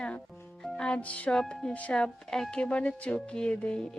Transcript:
আজ সব হিসাব একেবারে চুকিয়ে দেই।